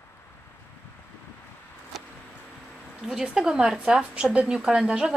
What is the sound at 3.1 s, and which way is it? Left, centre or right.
Speech, centre.